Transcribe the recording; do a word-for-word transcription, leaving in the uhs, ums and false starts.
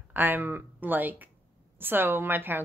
I'm like, so my parents